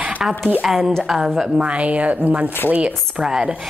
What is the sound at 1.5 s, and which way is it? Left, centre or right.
Speech, right.